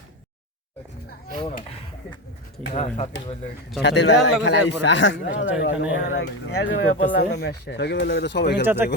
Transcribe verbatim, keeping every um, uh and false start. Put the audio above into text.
সাথে খেলা ইচ্ছা। চাচা এখানে কি করতেছে? সবাই। চাচা।